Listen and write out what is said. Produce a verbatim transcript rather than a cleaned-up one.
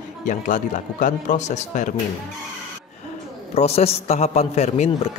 yang telah dilakukan proses vermin. Proses tahapan vermin berkaitan.